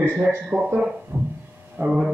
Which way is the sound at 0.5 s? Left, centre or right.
Right.